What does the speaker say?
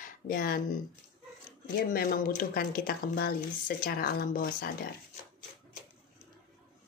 Dan dia memang butuhkan kita kembali secara alam bawah sadar.